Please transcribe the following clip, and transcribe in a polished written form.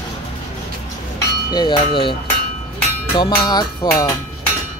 Here you have the tomahawk for.